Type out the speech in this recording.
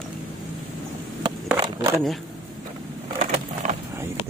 Kita kumpulkan ya. Ayo kita.